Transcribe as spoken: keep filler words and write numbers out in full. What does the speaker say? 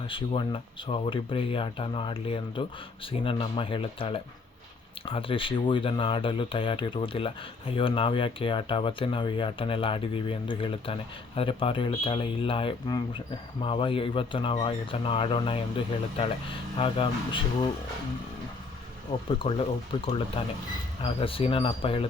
ಶಿವು ಅಣ್ಣ. ಸೊ ಅವರಿಬ್ಬರೇ ಈ ಆಟನ ಆಡಲಿ ಎಂದು ಸೀನನಮ್ಮ ಹೇಳುತ್ತಾಳೆ. ಆದರೆ ಶಿವು ಇದನ್ನು ಆಡಲು ತಯಾರಿರುವುದಿಲ್ಲ. ಅಯ್ಯೋ, ನಾವು ಯಾಕೆ ಈ ಆಟ, ಅವತ್ತೇ ನಾವು ಈ ಆಟನೆಲ್ಲ ಆಡಿದ್ದೀವಿ ಎಂದು ಹೇಳುತ್ತಾನೆ. ಆದರೆ ಪಾರು ಹೇಳುತ್ತಾಳೆ, ಇಲ್ಲ ಮಾವ, ಇವತ್ತು ನಾವು ಇದನ್ನು ಆಡೋಣ ಎಂದು ಹೇಳುತ್ತಾಳೆ. ಆಗ ಶಿವು ಒಪ್ಪಿಕೊಳ್ಳ ಒಪ್ಪಿಕೊಳ್ಳುತ್ತಾನೆ. ಆಗ ಸೀನನಪ್ಪ ಹೇಳುತ್ತಾನೆ.